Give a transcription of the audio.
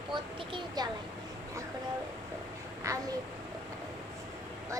প্রত্যেকেই জ্বালায়। এখন আমি।